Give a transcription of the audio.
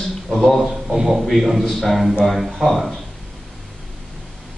A lot on what we understand by heart.